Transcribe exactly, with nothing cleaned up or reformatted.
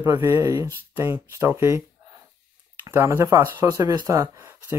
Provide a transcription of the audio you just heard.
Pra ver aí se tem, se tá ok. Tá, mas é fácil, só você ver se, tá, se tem.